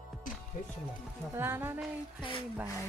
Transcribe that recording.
लानानै फैबाय।